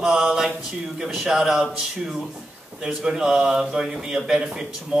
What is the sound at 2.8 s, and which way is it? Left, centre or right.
Speech, centre.